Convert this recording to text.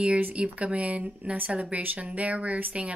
Year's Eve kami na celebration there. We're staying at